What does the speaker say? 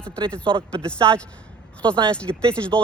30, 40, 50, хто знає скільки тисяч доларів.